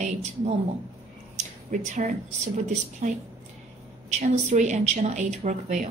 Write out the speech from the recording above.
8 normal. Return servo display. Channel 3 and channel 8 work well.